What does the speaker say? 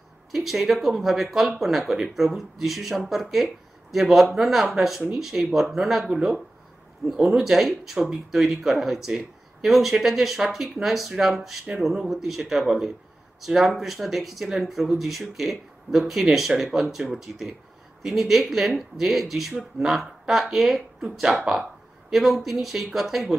ঠিক সেই রকম ভাবে কল্পনা করে প্রভু যিশু সম্পর্কে যে বর্ণনা আমরা শুনি সেই বর্ণনাগুলো অনুযায়ী ছবি তৈরি করা হয়েছে, এবং সেটা যে সঠিক নয় শ্রীরামকৃষ্ণের অনুভূতি সেটা বলে। শ্রীরামকৃষ্ণ দেখেছিলেন প্রভু যিশুকে দক্ষিণেশ্বরে পঞ্চবটিতে। তিনি দেখলেন যে যিশুর নাকটা একটু চাপা, এবং তিনি সেই কথাই বলে।